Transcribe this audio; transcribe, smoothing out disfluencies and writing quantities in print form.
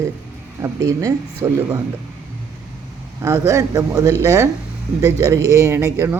அப்படின்னு சொல்லுவாங்க. ஆக இந்த முதல்ல இந்த ஜரிகையை இணைக்கணும்.